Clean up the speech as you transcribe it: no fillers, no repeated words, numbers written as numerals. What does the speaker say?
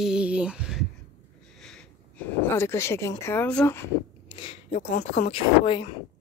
E a hora que eu chegar em casa, eu conto como que foi.